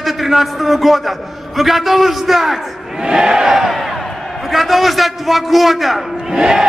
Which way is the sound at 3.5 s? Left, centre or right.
Centre.